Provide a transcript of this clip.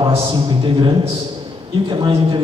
A 5 integrantes, e o que é mais interessante,